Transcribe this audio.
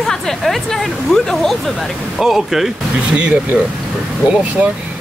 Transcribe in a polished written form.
Gaat hij uitleggen hoe de golven werken. Oh, oké. Dus hier heb je een golfslag.